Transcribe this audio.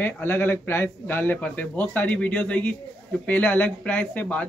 अलग अलग प्राइस डालने पड़ते हैं। बहुत सारी वीडियोस होगी जो पहले अलग प्राइस से बाद।